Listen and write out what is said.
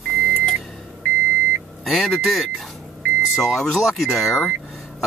And it did. So I was lucky there.